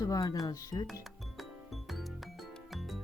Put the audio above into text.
Su bardağı süt.